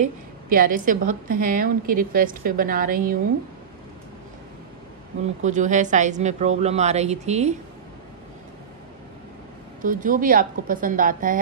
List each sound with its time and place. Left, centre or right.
0.5 s a woman's voice: right
5.4 s a woman's voice: right
9.8 s a woman's voice: right